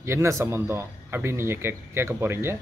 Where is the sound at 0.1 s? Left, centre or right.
Right.